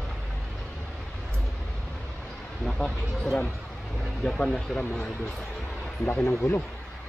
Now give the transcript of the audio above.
Naka SRAM. Japan na SRAM mga idol. Ang laki ng gulong.